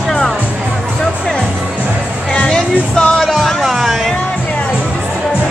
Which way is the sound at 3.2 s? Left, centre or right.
Centre.